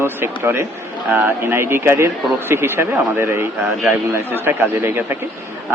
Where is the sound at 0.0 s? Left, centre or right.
Right.